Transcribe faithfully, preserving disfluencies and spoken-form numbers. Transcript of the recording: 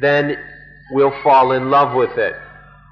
Then we'll fall in love with it.